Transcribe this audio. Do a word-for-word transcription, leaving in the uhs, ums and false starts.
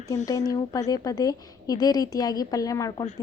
ತಿಂದರೆ ನೀವು ಪದೇ ಪದೇ ಇದೇ ರೀತಿಯಾಗಿ ಪಲ್ಯ ಮಾಡ್ಕೊಂಡು.